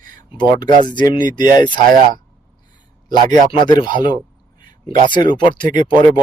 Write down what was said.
বটগাছ যেমনি দেয় ছায়া, লাগে আপনাদের ভালো, গাছের উপর থেকে পড়ে।